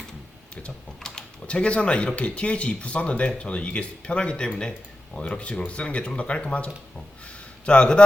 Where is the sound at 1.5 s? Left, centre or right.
Left.